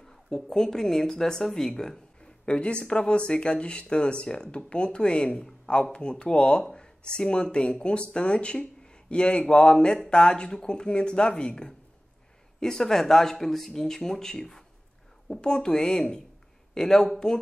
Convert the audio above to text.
O comprimento dessa viga. Eu disse para você que a distância do ponto M ao ponto O se mantém constante e é igual à metade do comprimento da viga. Isso é verdade pelo seguinte motivo. O ponto M, ele é o ponto